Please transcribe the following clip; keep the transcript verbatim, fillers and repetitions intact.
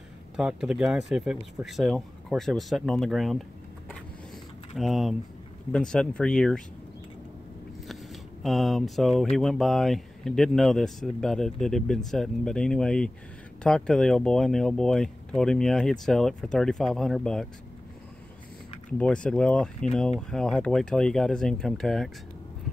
Talked to the guy, see if it was for sale. Of course, it was sitting on the ground. Um, been sitting for years. Um, so he went by and didn't know this about it, that it had been sitting. But anyway, he talked to the old boy, and the old boy told him, yeah, he'd sell it for thirty-five hundred bucks. The boy said, well, you know, I'll have to wait till he got his income tax.